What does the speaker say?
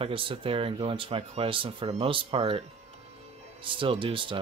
I could sit there and go into my quest and for the most part still do stuff.